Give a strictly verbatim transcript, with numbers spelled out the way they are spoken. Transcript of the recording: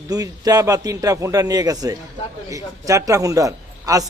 দুইটা বা তিনটা হুন্ডার নিয়ে গেছে, চারটা হুন্ডার। আজ।